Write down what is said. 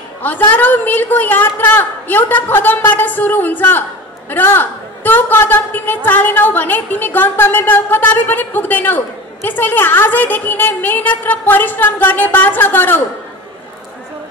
हजारौं मिलको यात्रा एउटा कदमबाट सुरु हुन्छ र त्यो कदम तिमीले चालेनौ भने तिमी गन्तव्यमा कदापि पनि पुग्दैनौ। त्यसैले आजैदेखि नै मेहनत र परिश्रम गर्ने बाचा गरौ।